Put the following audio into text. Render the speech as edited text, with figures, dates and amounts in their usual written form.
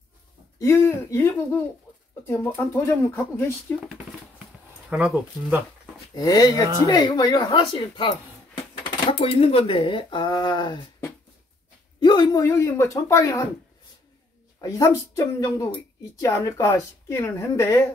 이 199 어떻게 뭐 한 도점 갖고 계시죠? 하나도 없습니다. 에이, 이거 집에 이거 뭐 이런 하나씩 다 갖고 있는 건데, 아, 이거 뭐 여기 뭐 전방에 한 20, 30점 정도 있지 않을까 싶기는 한데.